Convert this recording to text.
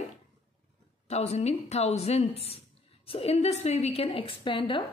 Thousand means thousands. So in this way we can expand a